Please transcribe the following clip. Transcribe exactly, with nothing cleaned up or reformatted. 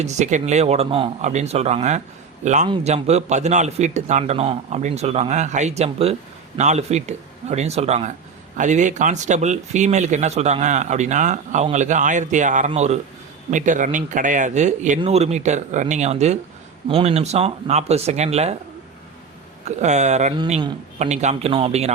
செகண்ட்லேயே ஓடணும் அப்படின்னு சொல்கிறாங்க. லாங் ஜம்ப்பு பதினாலு ஃபீட்டு தாண்டணும் அப்படின்னு சொல்கிறாங்க. ஹை ஜம்ப்பு நாலு ஃபீட்டு அப்படின்னு சொல்கிறாங்க. அதுவே கான்ஸ்டபிள் ஃபீமேலுக்கு என்ன சொல்கிறாங்க அப்படின்னா, அவங்களுக்கு ஆயிரத்தி அறநூறு மீட்டர் ரன்னிங் கிடையாது. எண்ணூறு மீட்டர் ரன்னிங்கை வந்து மூணு நிமிஷம் நாற்பது செகண்டில் ரன்னிங் பண்ணி காமிக்கணும் அப்படிங்கிறாங்க.